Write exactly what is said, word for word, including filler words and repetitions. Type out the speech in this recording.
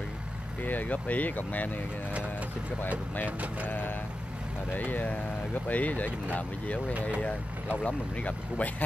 Cái góp ý comment, xin các bạn comment để góp ý để mình làm video hay. Lâu lắm mình mới gặp cô bé.